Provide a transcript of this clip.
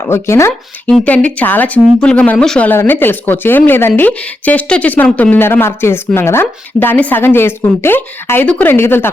ఓకేనా? ఇంతే అండి, చాలా సింపుల్ గా మనము షోల్డర్ అనేది తెలుసుకోవచ్చు. ఏం లేదండి, చెస్ట్ వచ్చేసి మనం 9.5 మార్క్ చేసుకున్నాం కదా, దాన్ని సగం చేసుకుంటే 5కు 2 గీతలు.